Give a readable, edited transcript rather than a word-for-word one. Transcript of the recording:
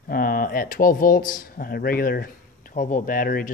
At 12 volts, a regular 12 volt battery,